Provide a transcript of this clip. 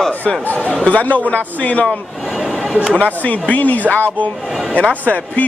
Sense. Cause I know when I seen Beanie's album and I said P.